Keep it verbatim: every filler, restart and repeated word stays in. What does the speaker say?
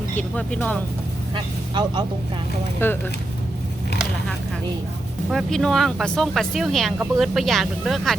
กินพ่อพี่น้อง เอาเอาตรงกลางเข้ามา เออเออนี่ละฮักค่ะ นี่ พ่อพี่น้องปลาส้งปลาซิ่วแห้งก็บ่อึดบ่อยากดอกเด้อค่ะ